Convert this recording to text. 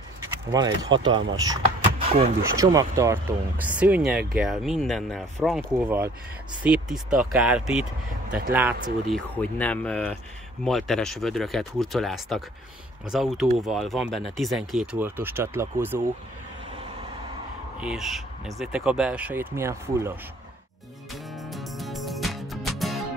Van egy hatalmas kombis csomagtartónk, szőnyeggel, mindennel, frankóval, szép tiszta a kárpit, tehát látszódik, hogy nem malteres vödröket hurcoláztak az autóval, van benne 12 voltos csatlakozó, és nézzétek a belsejét, milyen fullos.